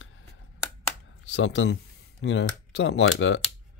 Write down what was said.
Something, you know, something like that.